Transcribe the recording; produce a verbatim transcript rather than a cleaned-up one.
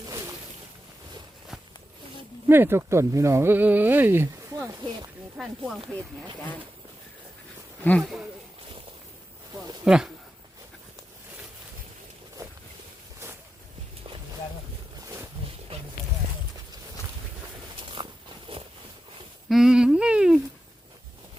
มีทุกต้นพี่น้องเอ้ย พ่วงเพชรนี่ท่านพ่วงเพชรเนี่ยอาจารย์ อืม พ่วง ล่ะ อืม